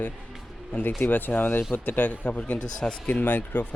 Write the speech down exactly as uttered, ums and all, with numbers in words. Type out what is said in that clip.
দেখতেই পাচ্ছেন আমাদের প্রত্যেকটা কাপড় কিন্তু সাসকিন মাইক্রো।